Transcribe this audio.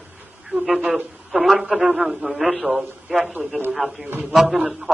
who did this. So Mike put in his initials. He actually didn't have to. He lugged in his car.